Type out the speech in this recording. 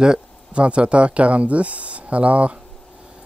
Le ventilateur 4010. Alors,